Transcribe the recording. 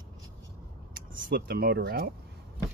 Slip the motor out.